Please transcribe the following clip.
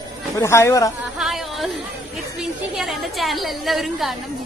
ഒരു ഹായ് പറ. Hi all, it's Vincy here. എന്റെ ചാനൽ എല്ലാവരും കാണണം.